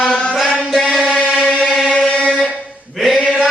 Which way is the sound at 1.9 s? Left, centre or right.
Left.